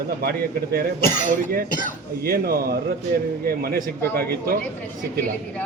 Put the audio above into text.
ಬಾಡಿಗೆ ಕಟ್ತಾರೆ. ಬಟ್ ಅವರಿಗೆ ಏನು ಅರ್ಹತೆಗೆ ಮನೆ ಸಿಗಬೇಕಾಗಿತ್ತು, ಸಿಕ್ಕಿಲ್ಲ.